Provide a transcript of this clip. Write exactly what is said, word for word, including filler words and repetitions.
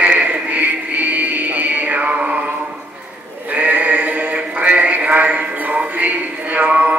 Di Dio, e prega il tuo figlio.